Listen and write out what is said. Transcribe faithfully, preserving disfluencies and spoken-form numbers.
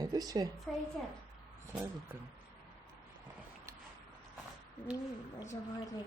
Neydi şey? Sayacağım. Say bakalım. Hmm, acaba ne?